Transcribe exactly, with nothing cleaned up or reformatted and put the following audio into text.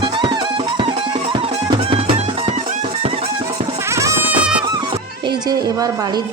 এই যে এবার বাড়ির।